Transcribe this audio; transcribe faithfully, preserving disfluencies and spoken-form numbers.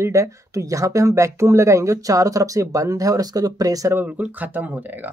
है, तो यहाँ पे हम वैक्यूम लगाएंगे और चारों तरफ से बंद है और इसका जो प्रेशर है वो बिल्कुल खत्म हो जाएगा।